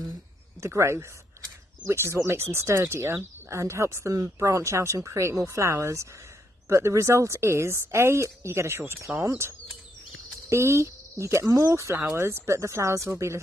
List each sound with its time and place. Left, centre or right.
0.6 s speech: right
10.5 s speech: right